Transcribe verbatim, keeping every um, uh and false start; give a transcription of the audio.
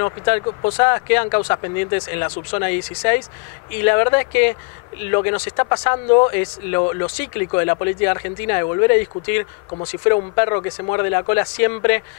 En Hospital Posadas quedan causas pendientes en la subzona dieciséis y la verdad es que lo que nos está pasando es lo, lo cíclico de la política argentina de volver a discutir como si fuera un perro que se muerde la cola siempre.